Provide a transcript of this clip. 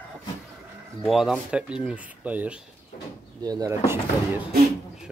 Bu adam tek bir muslukla yer. Diğerleri hep çiftler yer.